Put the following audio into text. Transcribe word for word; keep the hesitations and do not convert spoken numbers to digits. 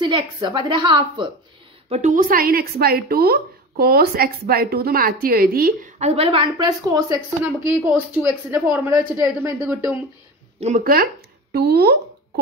X അപ്പൊ അതിന്റെ half അപ്പൊ two sine x by two cos x by two എന്ന് മാറ്റി എഴുതി. അതുപോലെ one plus cos X നമുക്ക് ഈ കോസ് ടു എക്സിന്റെ ഫോർമുല വെച്ചിട്ട് എഴുതുമ്പോൾ എന്ത് കിട്ടും നമുക്ക്? ടു.